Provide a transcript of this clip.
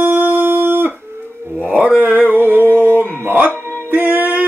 我を待って。